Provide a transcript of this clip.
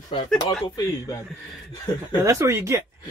From Uncle P, man. Yeah, that's what you get.